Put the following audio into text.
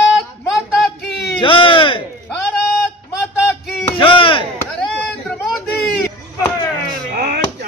माता की जय। भारत माता की जय। नरेंद्र मोदी।